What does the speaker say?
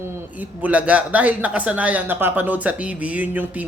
Eat Bulaga dahil nakasanayan napapanood sa TV, yun yung team.